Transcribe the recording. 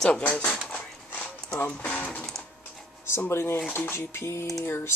What's up, guys? Somebody named DGP or